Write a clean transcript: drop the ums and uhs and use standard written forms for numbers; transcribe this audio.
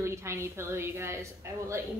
Tiny pillow, you guys. I will let you